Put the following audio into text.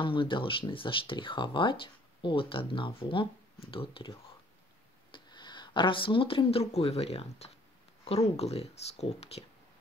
Мы должны заштриховать от 1 до 3. Рассмотрим другой вариант. Круглые скобки.